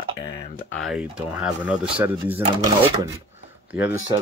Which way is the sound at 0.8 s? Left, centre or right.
Centre.